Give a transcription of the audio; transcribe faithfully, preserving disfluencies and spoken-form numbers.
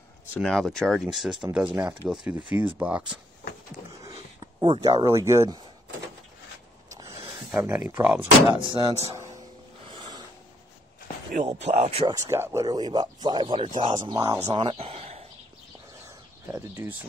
So now the charging system doesn't have to go through the fuse box. Worked out really good. Haven't had any problems with that since. The old plow truck's got literally about five hundred thousand miles on it. Had to do some